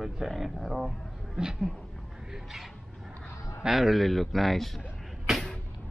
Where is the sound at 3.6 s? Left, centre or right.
Centre.